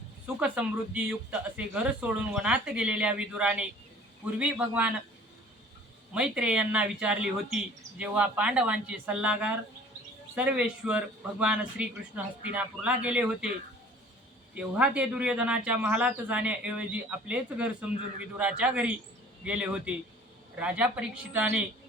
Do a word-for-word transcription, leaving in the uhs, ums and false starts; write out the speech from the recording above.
सुख समृद्धीयुक्त असे घर सोडून वनात गेलेल्या विदुराने पूर्वी भगवान मैत्रेयांना विचारली होती. जेव्हा पांडवांचे सल्लागार सर्वेश्वर भगवान श्रीकृष्ण हस्तिनापूरला गेले होते, तेव्हा ते दुर्योधनाच्या महालात जाण्याऐवजी आपलेच घर समजून विदुराच्या घरी गेले होते. राजा परीक्षिताने.